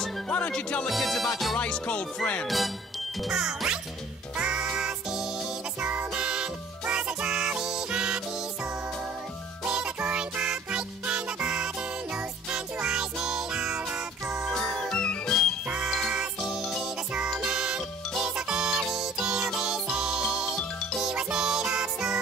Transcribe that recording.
Why don't you tell the kids about your ice-cold friend? All right. Frosty the Snowman was a jolly happy soul, with a corncob pipe and a button nose and two eyes made out of coal. Frosty the Snowman is a fairy tale, they say. He was made of snow.